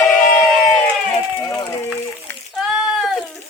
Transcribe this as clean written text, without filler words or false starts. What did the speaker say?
Happy Holi.